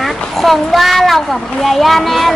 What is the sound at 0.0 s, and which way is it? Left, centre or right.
A child's voice, centre.